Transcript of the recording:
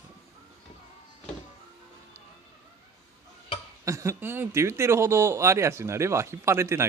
うんって言ってるほどあれやしな、レバー引っ張れてない。